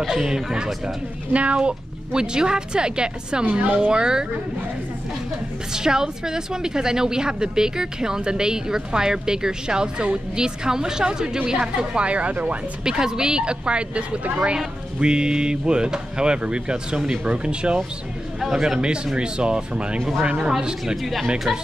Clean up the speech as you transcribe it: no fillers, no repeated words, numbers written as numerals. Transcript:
Touching, things like that. Now, would you have to get some more shelves for this one? Because I know we have the bigger kilns and they require bigger shelves. So these come with shelves, or do we have to acquire other ones? Because we acquired this with the grant. We would. However, we've got so many broken shelves. I've got a masonry saw for my angle grinder. I'm just going to make our